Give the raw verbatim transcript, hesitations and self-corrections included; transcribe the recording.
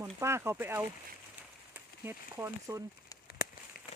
หนป้าเขาไปเอา เห็ดคอนซน